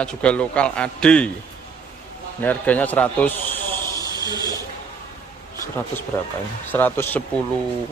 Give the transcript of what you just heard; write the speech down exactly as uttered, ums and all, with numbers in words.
Juga lokal A D. Ini harganya seratus, seratus berapa ini? seratus sepuluh.